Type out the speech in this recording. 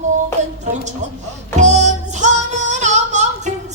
목은 떨쳐 원사는 아만큼.